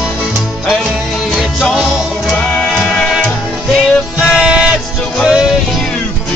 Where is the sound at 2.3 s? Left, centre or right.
Centre.